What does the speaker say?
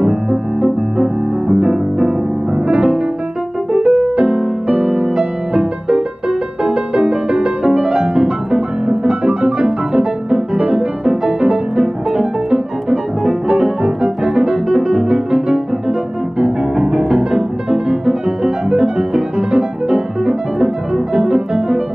(no speech)